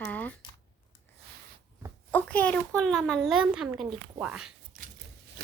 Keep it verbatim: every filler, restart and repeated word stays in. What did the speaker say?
โอเคทุกคนเรามาเริ่มทำกันดีกว่า